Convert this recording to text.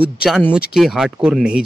जानबूझ के हार्डकोर नहीं।